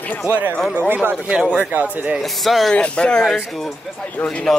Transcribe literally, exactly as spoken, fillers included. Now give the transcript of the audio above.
Whatever, but we about to hit a workout today. Yes, sir. Yes, sir. At Burke High School. You know.